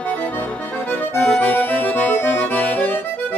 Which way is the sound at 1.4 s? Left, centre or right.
Left.